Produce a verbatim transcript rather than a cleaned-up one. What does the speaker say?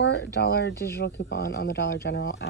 four dollar digital coupon on the Dollar General app.